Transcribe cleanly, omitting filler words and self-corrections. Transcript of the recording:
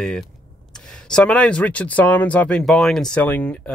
There. So my name's Richard Symons. I've been buying and selling